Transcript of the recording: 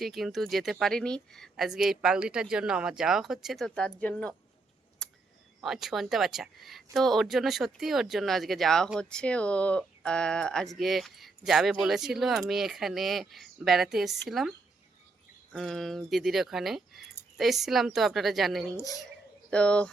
কিন্তু যেতে পারিনি। আজকে এই পাগলিটার জন্য আমার যাওয়া হচ্ছে, তো তার জন্য আমার ছোনটা বাচ্চা, তো ওর জন্য সত্যি ওর জন্য আজকে যাওয়া হচ্ছে। ও আজকে যাবে বলেছিল। আমি এখানে বেড়াতে এসেছিলাম দিদির ওখানে, তো এসেছিলাম, তো আপনারা জানেনই। তো।